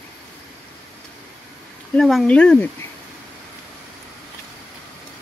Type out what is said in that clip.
ระวังลื่น